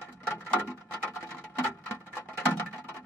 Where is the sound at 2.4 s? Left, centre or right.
Left.